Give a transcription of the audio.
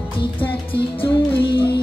Titati tui.